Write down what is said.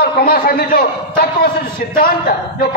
कुमार स्वामी जो तत्व से जो सिद्धांत जो।